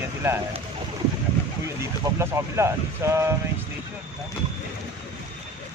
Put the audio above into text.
Yan sila. Uy, dito pa pala sa kabila, sa may station. Dami.